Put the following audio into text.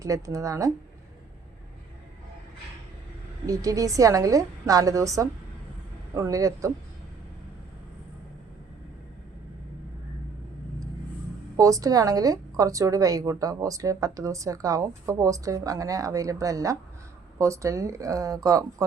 വീട്ടിലെത്തുന്നതാണ്. DTDC ആണെങ്കിൽ 4 ദിവസം ഉള്ളിലെത്തും. പോസ്റ്റിലാണെങ്കിൽ കുറച്ചുകൂടി വൈകും കേട്ടോ. പോസ്റ്റിൽ 10 ദിവസമൊക്കെ ആവും. ഇപ്പോൾ പോസ്റ്റിൽ അങ്ങനെ അവൈലബിൾ അല്ല. പോസ്റ്റിൽ.